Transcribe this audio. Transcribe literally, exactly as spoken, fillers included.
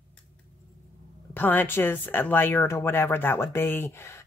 punches layered or whatever, that would be.